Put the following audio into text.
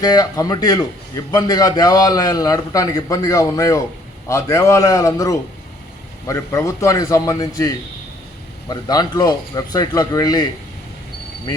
కమిటీలు ఇబ్బందిగా దేవాలయాలు నడపడానికి ఇబ్బందిగా ఉన్నాయో ఆ దేవాలయాలందరూ మరి ప్రభుత్వానికి సంబంధించి మరి దాంట్లో వెబ్సైట్లోకి వెళ్ళి మీ